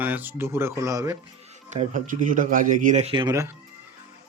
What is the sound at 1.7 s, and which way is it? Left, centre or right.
Speech, right.